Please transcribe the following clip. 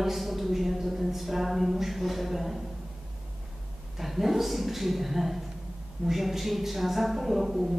Jistotu, že je to ten správný muž pro tebe, tak nemusí přijít hned. Může přijít třeba za půl roku.